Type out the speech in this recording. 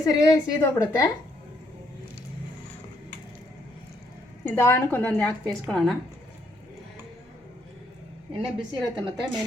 ಸರಿ ಸೀದೋಗ್ಬಿಡುತ್ತೆ. ನಿಧಾನಕ್ಕೆ ಒಂದೊಂದು ಯಾಕೆ ಬೇಯಿಸ್ಕೊಳ್ಳೋಣ. ಎಣ್ಣೆ ಬಿಸಿ ಇರುತ್ತೆ ಮತ್ತು ಮೇಲೆ.